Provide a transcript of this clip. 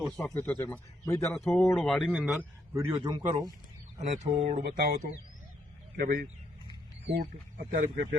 177માં. ભાઈ, જરા થોડો વાડીની અંદર વિડીયો ઝૂમ કરો અને થોડું બતાવો તો કે ભાઈ ફૂટ અત્યારે.